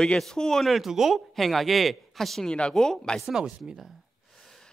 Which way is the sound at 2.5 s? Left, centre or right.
Centre.